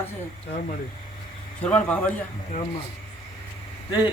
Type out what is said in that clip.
છે. સરવાણ પાવડિયા. તે.